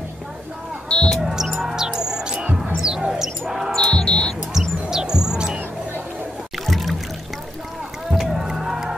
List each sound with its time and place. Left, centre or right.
0.8 s basketball bounce: centre
1.2 s music: centre
3.7 s basketball bounce: centre
4.6 s music: centre
6.6 s music: centre
8.1 s music: centre